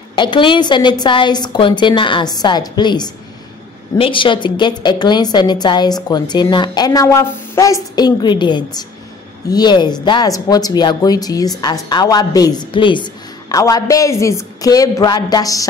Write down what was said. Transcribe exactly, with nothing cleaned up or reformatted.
A clean sanitized container as such, please make sure to get a clean sanitized container. And our first ingredient, yes, that's what we are going to use as our base. Please, our base is K-Brother.